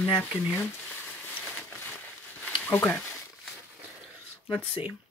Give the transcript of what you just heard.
Napkin here. Okay. Let's see.